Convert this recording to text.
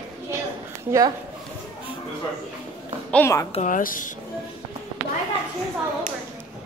Yeah. Oh my gosh. Why I got tears all over?